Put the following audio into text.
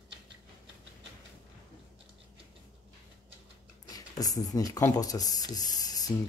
Das ist nicht Kompost, das ist ein